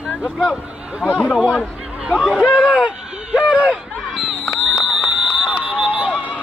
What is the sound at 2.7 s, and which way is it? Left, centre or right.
Run, centre.